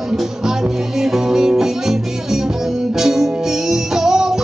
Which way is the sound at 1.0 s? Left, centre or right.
Centre.